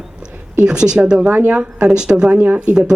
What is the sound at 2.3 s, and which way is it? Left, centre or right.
Speech, right.